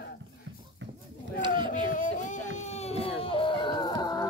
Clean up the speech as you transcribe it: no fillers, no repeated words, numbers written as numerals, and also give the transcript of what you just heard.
Come here, sit with Daddy. Come here.